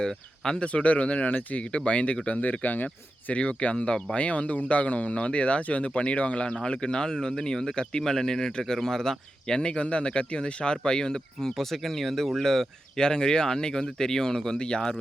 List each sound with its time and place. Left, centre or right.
0.0 s speech: centre
0.6 s speech: left
1.6 s speech: left
3.3 s speech: left; by 9.6 s centre
9.6 s speech: left